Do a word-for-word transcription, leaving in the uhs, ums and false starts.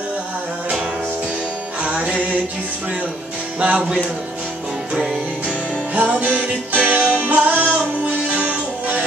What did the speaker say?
Eyes. How did you thrill my will away? How did you thrill my will away?